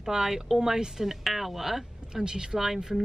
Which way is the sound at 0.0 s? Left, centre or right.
Centre.